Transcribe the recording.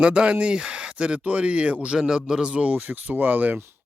На даній території вже неодноразово фіксували.